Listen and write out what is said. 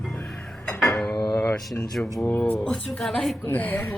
신주부. 옷 갈아입고 해요.